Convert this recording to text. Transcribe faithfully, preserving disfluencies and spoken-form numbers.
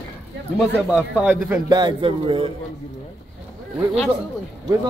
You must have about five different bags everywhere. Where- where's Absolutely. Where's